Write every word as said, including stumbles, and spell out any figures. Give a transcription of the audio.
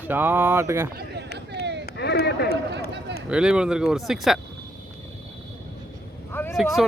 ஷாட்டுங்க, வெளியே விழுந்திருக்கு ஒரு சிக்ஸர். சிக்ஸோட.